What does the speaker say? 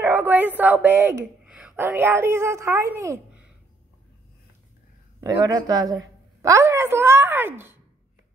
Ogre is so big, but in reality is so tiny. Wait, what about Bowser? Bowser is large!